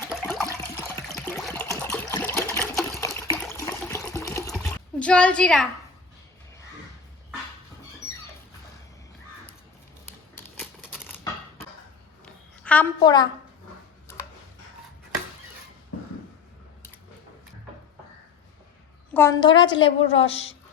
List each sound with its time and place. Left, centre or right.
0.0 s water: centre
10.3 s typewriter: centre
12.2 s a sound: centre
19.1 s a woman's voice: centre